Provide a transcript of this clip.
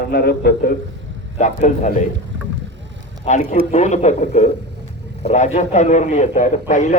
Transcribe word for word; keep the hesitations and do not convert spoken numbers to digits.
मारणारं पथक दाखल झालंय. आणखी दोन पथकं राजस्थानवरून येत आहेत. पहिल्या.